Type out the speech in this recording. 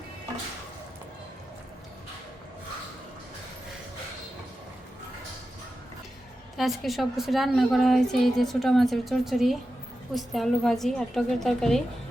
আজকে সব কিছু রান্না করা হয়েছে। এই যে ছোটো মাছের চচ্চড়ি, উস্তে আলু ভাজি আর টকের তরকারি।